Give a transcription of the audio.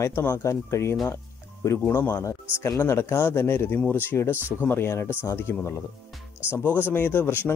സ്വായത്തമാക്കാൻ കഴിയുന്ന ഒരു ഗുണമാണ് സ്ഖലനം നടക്കാതെ തന്നെ രതിമൂർച്ചയുടെ സുഖമറിയാനായിട്ട് സാധിക്കുമെന്നുള്ളത്. സംഭോഗ സമയത്ത് വൃഷണ.